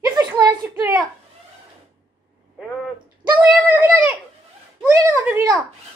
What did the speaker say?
Ne fışkı siktir ya. Da bu yere bigina de. Bu yere bigina.